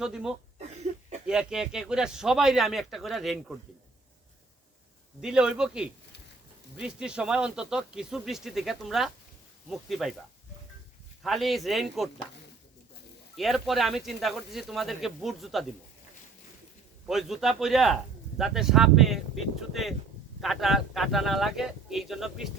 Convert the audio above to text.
দিব, একে একে করে সবাই আমি একটা করে রেইনকোট দিব। দিলে হইব কি, বৃষ্টির সময় অন্তত কিছু বৃষ্টি থেকে তোমরা মুক্তি পাইবা। খালি রেইনকোট না, এরপরে আমি চিন্তা করতেছি তোমাদেরকে বুট জুতা দিব। ওই জুতা পইরা যাতে সাপে বিচ্ছুতে কাটা কাটা না লাগে, এই জন্য বৃষ্টি।